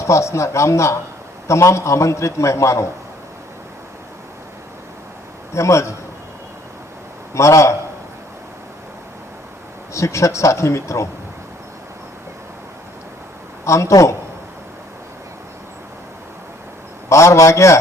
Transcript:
આસપાસના ગામના તમામ આમંત્રિત મહેમાનો તેમજ મારા શિક્ષક સાથી મિત્રો, આમ તો 12 વાગ્યા.